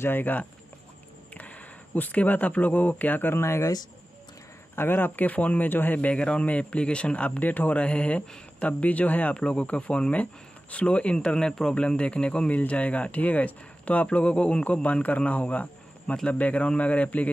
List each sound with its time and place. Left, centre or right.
0.0 s speech: left
3.3 s speech: left
4.7 s speech: left
5.9 s speech: left